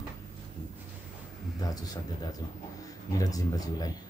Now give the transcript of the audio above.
दाजु, सद्य दाजु निरज जिम्बाज्यूलाई।